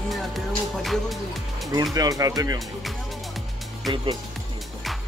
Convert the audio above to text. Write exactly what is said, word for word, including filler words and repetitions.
में आते हैं वो फजे को ढूंढते हैं और खाते भी होंगे। बिल्कुल बिल्कुल।